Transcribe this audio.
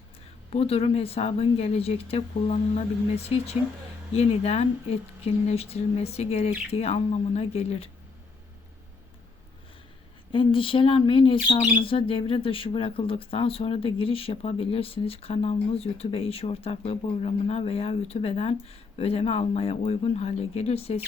Bu durum hesabın gelecekte kullanılabilmesi için yeniden etkinleştirilmesi gerektiği anlamına gelir. Endişelenmeyin, hesabınıza devre dışı bırakıldıktan sonra da giriş yapabilirsiniz. Kanalınız YouTube iş ortaklığı programına veya YouTube'den ödeme almaya uygun hale gelirse.